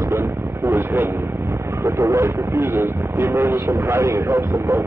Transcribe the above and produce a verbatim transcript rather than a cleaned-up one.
Husband, who is hidden. If the wife refuses, he emerges from hiding and helps them both.